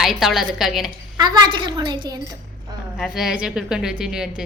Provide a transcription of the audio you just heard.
ಆಯ್ತಾವಳ ಅದಕ್ಕಾಗೇನೆ. ಅಪ್ಪ ಆಚೆ ಕರ್ಕೊಂಡು ಹೋಯ್ತಿ ಅಂತ. ಆಚೆ ಕರ್ಕೊಂಡು ಹೋಗ್ತೀನಿ ಅಂತ.